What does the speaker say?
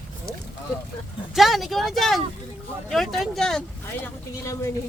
Jan, ikaw na dyan. Your turn dyan. Ay, naku, tigilan mo yun.